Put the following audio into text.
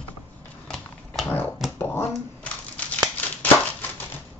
Kyle Bond.